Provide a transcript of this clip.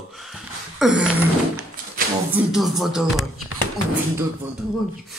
Ho vinto il fantacalcio, ho vinto il fantacalcio.